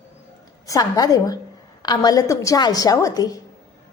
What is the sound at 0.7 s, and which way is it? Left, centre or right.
Child singing, centre.